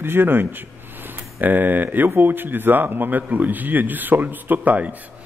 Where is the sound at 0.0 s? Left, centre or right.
Right.